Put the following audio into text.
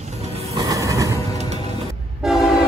(no speech)